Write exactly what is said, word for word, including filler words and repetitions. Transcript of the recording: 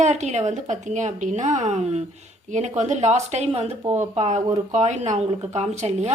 ஆர்டியில் வந்து பார்த்தீங்க அப்படின்னா எனக்கு வந்து லாஸ்ட் டைம் வந்து போ பா ஒரு காயின் நான் உங்களுக்கு காமிச்சேன் இல்லையா?